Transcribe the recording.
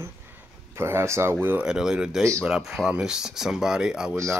Perhaps I will at a later date, but I promised somebody I would not.